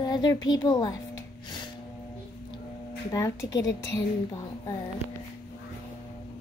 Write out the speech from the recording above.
Other people left. About to get a 10 ball.